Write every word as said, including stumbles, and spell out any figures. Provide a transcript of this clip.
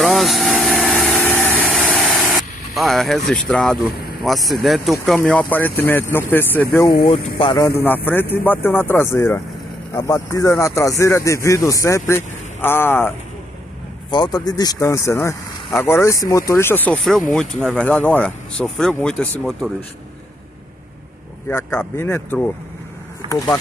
Trânsito. Ah, é registrado um acidente, o caminhão aparentemente não percebeu o outro parando na frente e bateu na traseira. A batida na traseira é devido sempre à falta de distância, né? Agora esse motorista sofreu muito, não é verdade? Olha, sofreu muito esse motorista. Porque a cabine entrou. Ficou bastante.